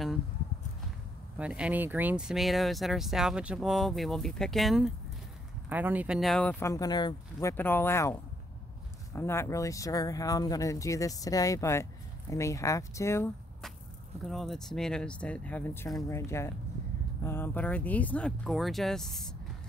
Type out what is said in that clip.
But any green tomatoes that are salvageable, we will be picking. I don't even know if I'm going to rip it all out. I'm not really sure how I'm going to do this today, but I may have to. Look at all the tomatoes that haven't turned red yet. But are these not gorgeous?